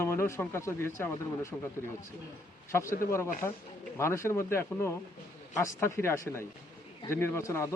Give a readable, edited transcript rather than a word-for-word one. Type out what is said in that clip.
মনেও শঙ্কা তৈরি হচ্ছে, আমাদের মনেও শঙ্কা তৈরি হচ্ছে। সবচেয়ে বড় কথা, মানুষের মধ্যে এখনো আস্থা ফিরে আসে নাই যে নির্বাচন আদৌ।